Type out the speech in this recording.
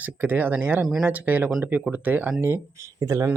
சிக்குது. அதை நேராக மீனாட்சி கையில் கொண்டு போய் கொடுத்து, அண்ணி இதில்.